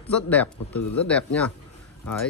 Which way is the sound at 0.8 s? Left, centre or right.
Left.